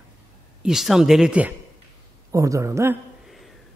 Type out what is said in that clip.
İslam devleti orada.